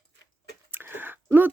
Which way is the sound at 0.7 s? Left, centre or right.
Right.